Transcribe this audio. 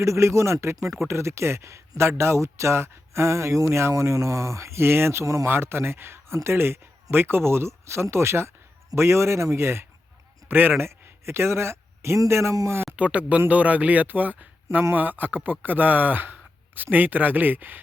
ಗಿಡಗಳಿಗೂ ನಾನು ಟ್ರೀಟ್ಮೆಂಟ್ ಕೊಟ್ಟಿರೋದಕ್ಕೆ ದಡ್ಡ, ಹುಚ್ಚ, ಇವನು ಯಾವನು, ಇವನು ಏನು ಸುಮ್ಮನೆ ಮಾಡ್ತಾನೆ ಅಂಥೇಳಿ ಬೈಕೋಬಹುದು. ಸಂತೋಷ, ಬೈಯೋರೇ ನಮಗೆ ಪ್ರೇರಣೆ. ಏಕೆಂದರೆ ಹಿಂದೆ ನಮ್ಮ ತೋಟಕ್ಕೆ ಬಂದವರಾಗಲಿ ಅಥವಾ ನಮ್ಮ ಅಕ್ಕಪಕ್ಕದ ಸ್ನೇಹಿತರಾಗಲಿ.